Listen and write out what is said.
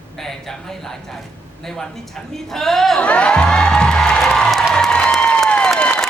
แต่จะไม่หลายใจในวันที่ฉันมีเธอ